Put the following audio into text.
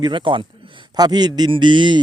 บินไว้ก่อน ถ้าพี่ดินดี